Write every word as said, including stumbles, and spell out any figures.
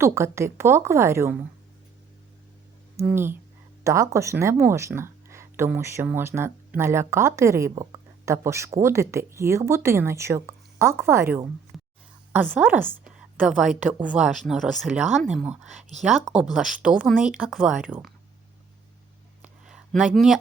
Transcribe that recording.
Стукати по акваріуму? Ні, також не можна, тому що можна налякати рибок та пошкодити їх будиночок, акваріум. А зараз давайте уважно розглянемо, як облаштований акваріум. На дні.